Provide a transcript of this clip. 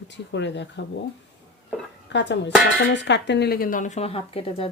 কুচি করে দেখাবো। কাঁচামরিচ কাটতে নিলে কিন্তু অনেক সময় হাত কেটে যায়।